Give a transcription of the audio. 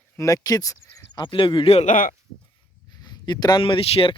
नक्कीच आपल्या व्हिडिओला इतरांमध्ये शेअर.